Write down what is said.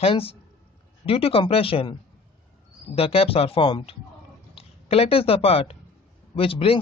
Hence, due to compression, the caps are formed. Collector is the part which brings